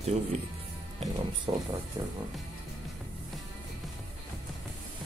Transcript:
O vídeo. Aí vamos soltar aqui agora.